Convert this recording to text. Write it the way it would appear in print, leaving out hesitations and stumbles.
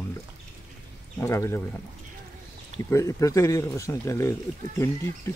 ഉണ്ട്, നമുക്ക് അവൈലബിളാണ്. ഇപ്പോഴത്തെ ഒരു ചെറിയ പ്രശ്നം വെച്ചാൽ 20 to